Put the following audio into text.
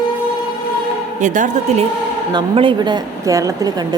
യഥാർത്ഥത്തിൽ നമ്മളിവിടെ കേരളത്തിൽ കണ്ട്.